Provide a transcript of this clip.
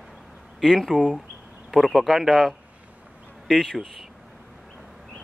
into propaganda issues.